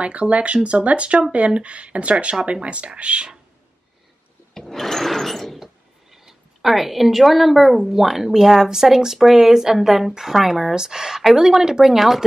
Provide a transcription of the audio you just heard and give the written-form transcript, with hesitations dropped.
My collection. So let's jump in and start shopping my stash. All right, in drawer number one, we have setting sprays and then primers. I really wanted to bring out